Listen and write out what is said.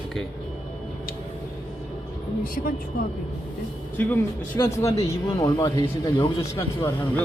오케이. 아니, 시간 추가하겠는데? 지금 시간 추가인데 2분 얼마 돼 있으니까 여기서 시간 추가를 하는 거야.